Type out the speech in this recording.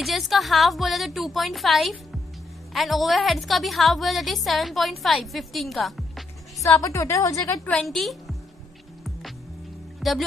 Wages का half बोला तो 2.5 एंड ओवरहेड्स का भी हाफ बोला, that is 7.5 15 का। सो आपका टोटल हो जाएगा 20।